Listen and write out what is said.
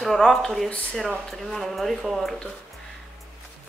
Rotoli o 6 rotoli, ma non me lo ricordo.